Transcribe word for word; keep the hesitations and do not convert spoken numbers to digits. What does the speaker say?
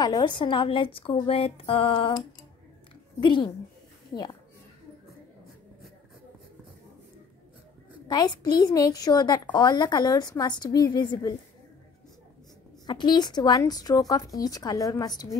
Color. So now let's go with uh, green. Yeah. Guys, please make sure that all the colors must be visible. At least one stroke of each color must be.